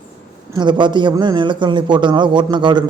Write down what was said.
அதை பார்த்தீங்க அப்படின்னா நிலக்கடலை போட்டதுனால ஓட்டின காடு.